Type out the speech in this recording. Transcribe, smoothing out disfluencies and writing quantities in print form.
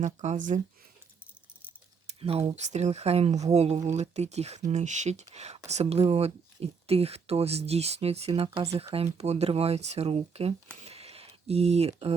Накази на обстріли, хай їм в голову летить, їх нищить. Особливо і тих, хто здійснює ці накази, хай їм поодриваються руки. І